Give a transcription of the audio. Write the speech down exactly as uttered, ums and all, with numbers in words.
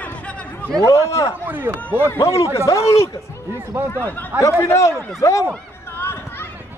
Boa! Murilo. Boa, Felipe, vamos, Lucas, vamos, Lucas! Isso, vai, Antônio. É o final, Lucas, vamos!